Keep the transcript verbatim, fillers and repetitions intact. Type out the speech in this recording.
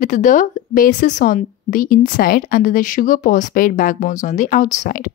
with the bases on the inside and the sugar phosphate backbones on the outside.